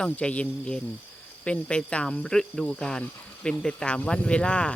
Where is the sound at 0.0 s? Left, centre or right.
Centre.